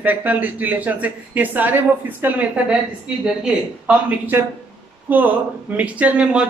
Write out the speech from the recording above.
Fractional distillation से, ये सारे वो फिजिकल मेथड है जिसके जरिए हम मिक्सचर को मिक्सचर में।